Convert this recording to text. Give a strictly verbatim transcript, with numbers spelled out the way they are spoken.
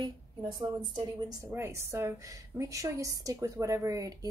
You know, slow and steady wins the race. So make sure you stick with whatever it